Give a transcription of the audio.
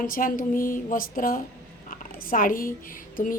छान तुम्ही वस्त्र, साडी तुम्ही.